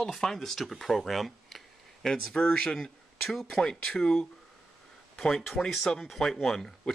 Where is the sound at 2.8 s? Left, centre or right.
Centre.